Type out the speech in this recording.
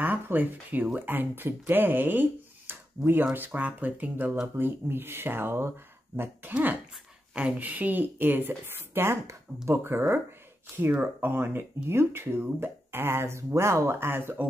Scraplift You, and today we are scraplifting the lovely Michelle McCants, and she is Stamp Booker here on YouTube as well as